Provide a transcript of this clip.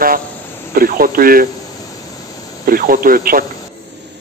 Prihoduje čak.